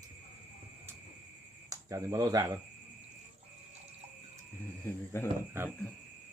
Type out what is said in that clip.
จานหนึ่งบอลโลซาก่อน ครับ